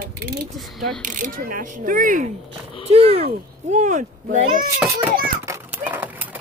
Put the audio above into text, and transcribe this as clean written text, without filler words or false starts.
We need to start the international 3, 2, 1. Let it rip.